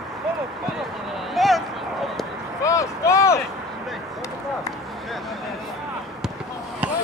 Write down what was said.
Fast, fast!